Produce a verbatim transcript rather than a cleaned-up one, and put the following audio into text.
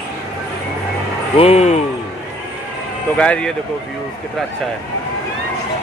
ओ तो गाइस ये देखो व्यू कितना अच्छा है।